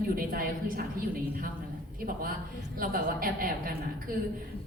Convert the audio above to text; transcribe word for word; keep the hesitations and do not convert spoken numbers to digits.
อยู่ในใจก็คือฉากที่อยู่ในถ้ำนั่นแหละที่บอกว่าเราแบบว่าแอบแอบกันอะคือ